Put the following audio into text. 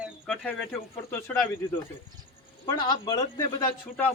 કઠે વેઠે ઉપર તો ચડાવી દીધો છે, પણ આ બળદને બધા છૂટા.